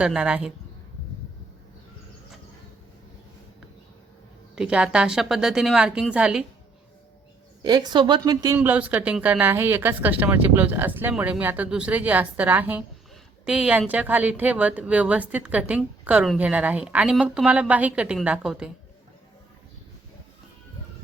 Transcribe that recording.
करणार आहेत. ठीक आहे, आता अशा पद्धतीने मार्किंग झाली. एक सोबत मी 3 ब्लाऊज कटिंग करणार आहे. एकाच कस्टमरचे ब्लाऊज असल्यामुळे मी आता दुसरे जे अस्तर आहे ते यांच्या खाली ठेवत व्यवस्थित कटिंग करून घेणार आहे आणि मग तुम्हाला बाही कटिंग दाखवते.